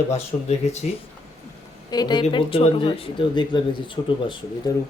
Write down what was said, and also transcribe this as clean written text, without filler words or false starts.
Version রেখেছি। অনেকে এই টাইপের ছোট বলতে পারেন যে ভার্সন। এটাও দেখলাম, এই যে ছোট ভার্সন, এটার।